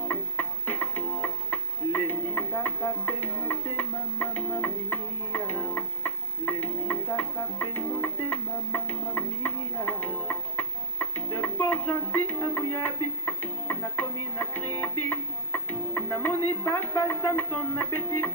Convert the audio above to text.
Lembisaka mpe Motema mama mia, lembisaka mpe Motema mama mia. De Port Gentil à Muyabi, nakomi na Kribi, namoni papa Samson nabeti.